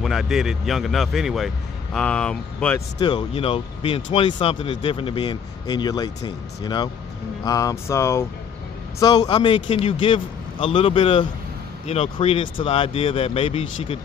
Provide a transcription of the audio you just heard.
When I did it young enough anyway. But still, you know, being 20-something is different than being in your late teens, you know? Mm-hmm. So I mean, can you give a little bit of, you know, credence to the idea that maybe she could